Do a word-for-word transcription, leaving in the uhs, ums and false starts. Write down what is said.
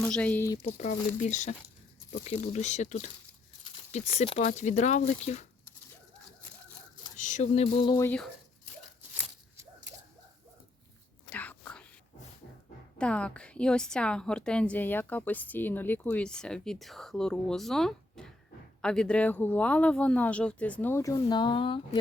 Може, я її поправлю більше, поки буду ще тут підсипати від равликів, щоб не було їх. Так. Так, і ось ця гортензія, яка постійно лікується від хлорозу, а відреагувала вона жовтизною на